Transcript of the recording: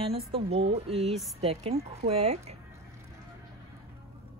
Is the Wool-Ease Thick and Quick.